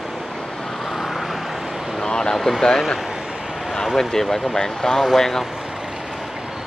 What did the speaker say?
Nó Đại học Kinh tế nè. Ở bên chị và các bạn có quen không?